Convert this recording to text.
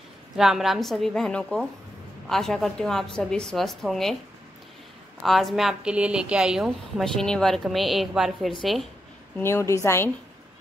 राम राम सभी बहनों को, आशा करती हूँ आप सभी स्वस्थ होंगे। आज मैं आपके लिए लेके आई हूँ मशीनी वर्क में एक बार फिर से न्यू डिज़ाइन।